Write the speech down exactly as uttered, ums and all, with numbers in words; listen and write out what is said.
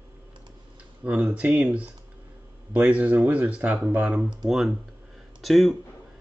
On to the teams. Blazers and Wizards, top and bottom. One, two.